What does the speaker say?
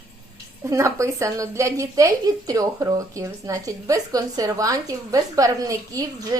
Написано для дітей від 3 років, значить, без консервантів, без барвників.